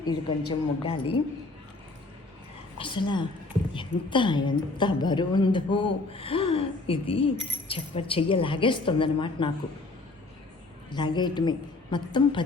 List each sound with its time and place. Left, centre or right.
0.0 s a woman's voice: centre
2.7 s a woman's voice: centre
10.9 s a woman's voice: centre